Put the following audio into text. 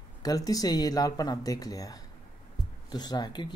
गलती से ये लालपन आप देख लिया दूसरा, क्योंकि।